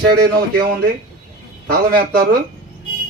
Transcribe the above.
Side అయిన వాళ్ళకి ఏముంది, తాళం వేస్తారు.